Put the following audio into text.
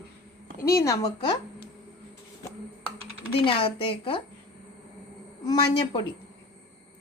ഇനി നമുക്ക് ഇതിനകത്തേക്ക് മഞ്ഞൾപ്പൊടി.